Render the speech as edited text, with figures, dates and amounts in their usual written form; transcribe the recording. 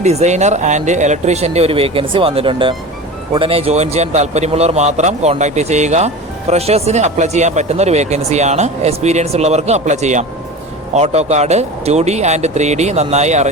Designer and ഇലക്ട്രീഷ്യന്റെ ഒരു vacancy വന്നിട്ടുണ്ട്. ഉടനെ ജോയിൻ ചെയ്യാൻ താല്പര്യമുള്ളവർ മാത്രം കോൺടാക്ട് ചെയ്യുക. ഫ്രഷേഴ്സിന് അപ്ലൈ ചെയ്യാൻ പറ്റുന്ന ഒരു വേക്കൻസിയാണ്. എക്സ്പീരിയൻസ് ഉള്ളവർക്ക് അപ്ലൈ ചെയ്യാം. AutoCAD 2D and 3D നന്നായി.